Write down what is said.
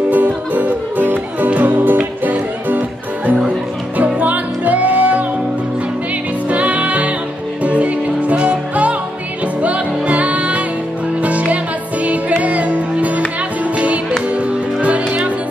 Ooh, like Jagger. You wanna know, make me smile, take control of me just for the night. I'll share my secret, you're gonna have to keep it. Nobody else.